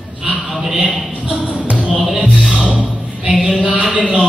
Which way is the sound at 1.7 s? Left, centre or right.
Right.